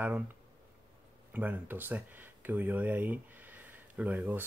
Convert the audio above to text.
Bueno, entonces que huyó de ahí, luego.